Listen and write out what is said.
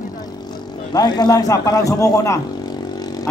Like Eliza, parang sumuko na.